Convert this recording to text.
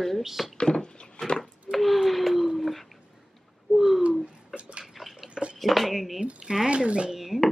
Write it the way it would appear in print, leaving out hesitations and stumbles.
Whoa. Whoa. Is that your name? Adeline.